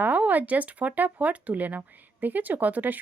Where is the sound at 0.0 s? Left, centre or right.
Right.